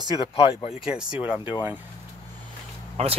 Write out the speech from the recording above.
See the pipe, but you can't see what I'm doing. I'm just